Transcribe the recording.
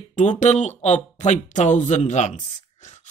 Total of 5,000 runs.